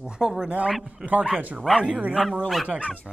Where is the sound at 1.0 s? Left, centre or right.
Right.